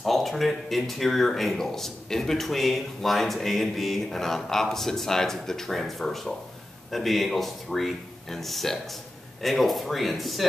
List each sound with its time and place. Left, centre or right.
0.0 s speech: centre